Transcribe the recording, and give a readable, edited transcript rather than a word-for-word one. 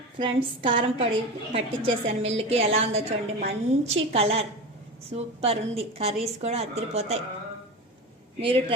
Friends, కారం పొడి పట్టించేసాను మిల్లుకి. ఎలా ఉందో చూడండి, మంచి కలర్ సూపర్ ఉంది. కర్రీస్ కూడా అదిరిపోతాయి. మీరు ట్రై.